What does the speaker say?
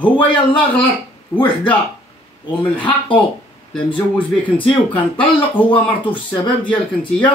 هو يلا غلط وحده ومن حقه، لا مزوج بك انت وكان طلق هو مرته في السبب ديالك انت.